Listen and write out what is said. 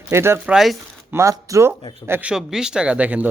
এটার প্রাইস মাত্র 120 টাকা। দেখেন।